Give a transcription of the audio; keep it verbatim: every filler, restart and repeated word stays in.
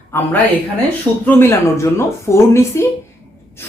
আমরা এখানে সূত্র মিলানোর জন্য ফোর নিছি।